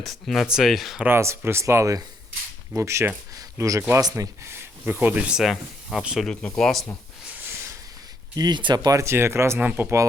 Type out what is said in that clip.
На цей раз прислали взагалі дуже класний. Виходить все абсолютно класно. І ця партія якраз нам попала.